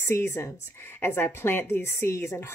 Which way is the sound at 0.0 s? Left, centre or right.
Left.